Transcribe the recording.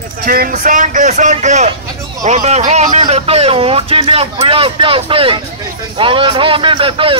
请三个三个，我们后面的队伍尽量不要掉队，我们后面的队。